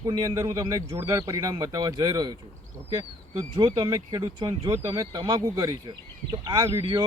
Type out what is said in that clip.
ની અંદર હું તમને એક જોરદાર પરિણામ બતાવવા જઈ રહ્યો છું. ઓકે, તો જો તમે ખેડૂત છો અને જો તમે તમાકુ કરી છે તો આ વિડીયો.